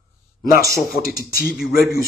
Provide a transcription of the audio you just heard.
Na asɔfo tete TV, radio.